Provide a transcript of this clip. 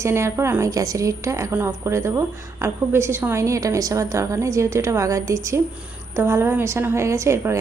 নেওয়ার পর আমি গ্যাসের হিটটা এখন অফ করে দেবো। আর খুব বেশি সময় নিয়ে এটা মেশাবার দরকার নেই, যেহেতু এটা বাগার দিচ্ছি। তো ভালোভাবে মেশানো হয়ে গেছে। এরপর।